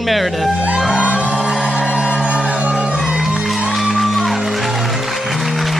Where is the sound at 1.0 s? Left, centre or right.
Right.